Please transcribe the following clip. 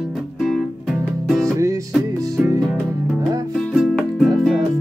C, C, C, F, F, F.